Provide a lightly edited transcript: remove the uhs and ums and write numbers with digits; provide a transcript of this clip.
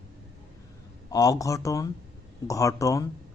অঘটন, ঘটন।